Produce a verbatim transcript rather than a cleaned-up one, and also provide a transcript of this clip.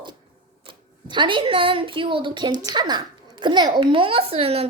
자리는 비워도 괜찮아. 근데 어몽어스는.